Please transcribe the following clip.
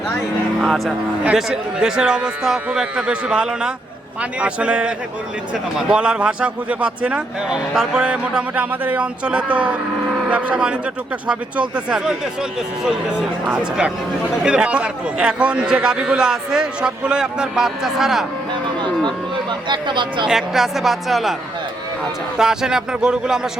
আচ্ছা, দেশের অবস্থা খুব একটা বেশি ভালো না, আসলে বলার ভাষা খুঁজে পাচ্ছি না। তারপরে মোটামুটি আমাদের এই অঞ্চলে তো ব্যবসা বাণিজ্য টুকটাক সবই চলতেছে আর কি। চলতেছে। আচ্ছা, এখন যে গাভীগুলো আছে সবগুলোই আপনার বাচ্চা ছাড়া? একটা বাচ্চা, একটা আছে বাচ্চাওয়ালা। আচ্ছা, তো আসেন আপনার গরুগুলো আমরা।